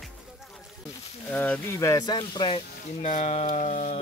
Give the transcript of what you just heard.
Vive sempre in